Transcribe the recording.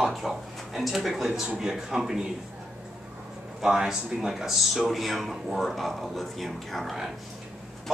Molecule. And typically this will be accompanied by something like a sodium or a lithium counterion.